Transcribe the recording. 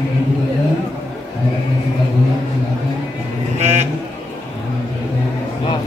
Kalau Anda suka goyang, silakan.